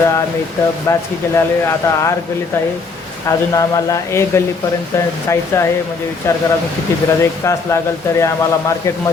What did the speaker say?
आम्ही इथं बाचकी केले आलो. आता आर गल्लीत आहे. अजून आम्हाला ए गल्लीपर्यंत जायचं आहे. म्हणजे विचार करा, अजून किती फिरायचं, एक तास लागेल तरी आम्हाला मार्केटमध्ये.